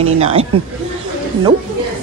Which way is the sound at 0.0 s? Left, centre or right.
Centre.